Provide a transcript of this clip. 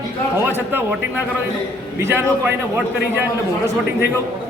હોવા છતાં વોટિંગ ના કરવા દીધું. બીજા લોકો આવીને વોટ કરી જાય એટલે બોગસ વોટિંગ થઈ ગયું.